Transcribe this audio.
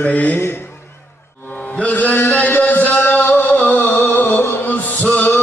Güzel ne güzel olmuşsun.